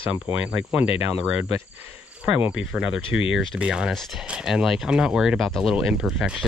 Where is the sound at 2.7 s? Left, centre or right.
Centre.